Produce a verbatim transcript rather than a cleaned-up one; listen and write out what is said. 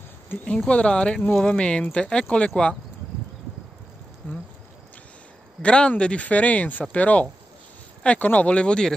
Di inquadrare nuovamente, eccole qua. Mm. Grande differenza però, ecco, no, volevo dire,